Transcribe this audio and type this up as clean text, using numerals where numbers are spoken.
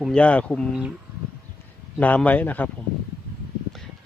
คุมหญ้าคุม น้ำไว้นะครับผม